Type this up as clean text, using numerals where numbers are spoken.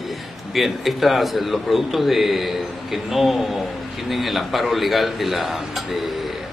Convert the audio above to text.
Bien, los productos que no tienen el amparo legal de